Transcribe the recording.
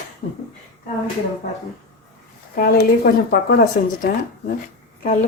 காமிக்கிறேன் பாருங்க. காலையிலேயே கொஞ்சம் பக்கோடா செஞ்சுட்டேன். காலைல.